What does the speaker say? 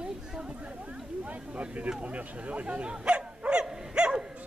Ah, puis les premières chaleurs, ils vont rien.